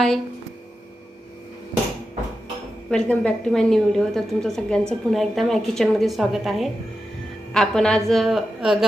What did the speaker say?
Hi, welcome back to my new video. तर तुमचं सगळ्यांचं पुन्हा एकदा माझ्या किचनमध्ये स्वागत आहे. आपण आज